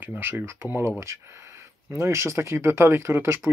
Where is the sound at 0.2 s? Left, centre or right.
Right.